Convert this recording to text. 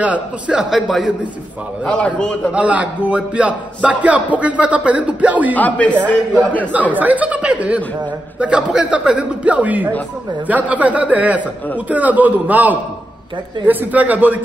Do Ceará e Bahia nem se fala, né? Alagoa também. Alagoa, Piauí. Daqui a pouco a gente vai estar perdendo do Piauí. ABC, ABC. Não, isso aí já tá perdendo. Daqui a pouco a gente tá perdendo do Piauí. É isso mesmo. Certo? A verdade é essa. O treinador do Náutico, Que é que tem? Esse entregador de